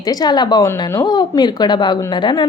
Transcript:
అయితే చాలా బాగున్నాను. హోప్ మీరు కూడా బాగున్నారా.